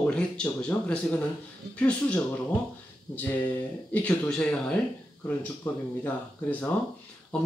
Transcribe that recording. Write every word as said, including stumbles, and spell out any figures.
했죠. 그죠? 그래서 이거는 필수적으로 이제 익혀두셔야 할 그런 주법입니다. 그래서.